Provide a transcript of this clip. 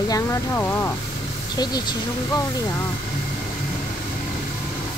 Yang nó thầu chế gì chỉ dùng câu liền.